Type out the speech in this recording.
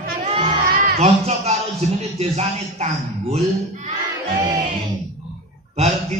Cocok karo jenenge desane Tanggul Angin. Bar.